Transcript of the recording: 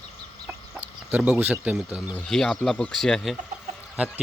तर बघू शकता मित्रांनो, ही आपला पक्षी आहे हा.